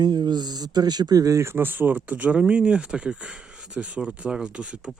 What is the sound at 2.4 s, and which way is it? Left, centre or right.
Speech, right.